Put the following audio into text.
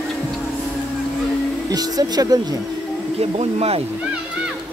E sempre chegando gente. Aqui é bom demais, gente.